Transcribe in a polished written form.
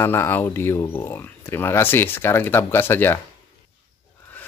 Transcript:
Audio. Terima kasih. Sekarang kita buka saja.